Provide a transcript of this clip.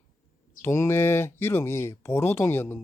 동네 이름이 보로동이었는데.